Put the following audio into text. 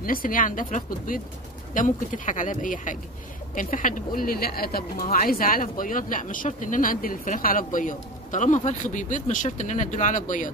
الناس اللي هي عندها فراخ بتبيض ده ممكن تضحك عليها باي حاجة. كان في حد بيقول لي لا طب ما هو عايز علف بياض، لا مش شرط ان أنا ادي للفراخ علف بياض، طالما فرخ بيبيض مش شرط ان أنا اديله علف بياض.